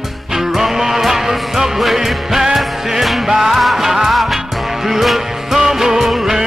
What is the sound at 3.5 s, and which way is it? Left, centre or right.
Music, centre.